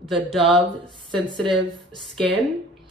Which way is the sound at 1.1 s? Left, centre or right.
Centre.